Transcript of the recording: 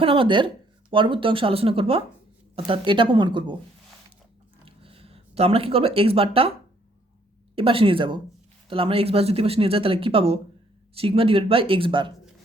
এখন আমাদের পরবর্তী অংশ আলোচনা করব, অর্থাৎ এটা প্রমাণ করব। তো আমরা কি করবো? এক্স বারটা এপাশে নিয়ে যাব। তাহলে আমরা এক্স বার যদি পাশে নিয়ে যাই, তাহলে কী পাবো? Sigma divide by x bar.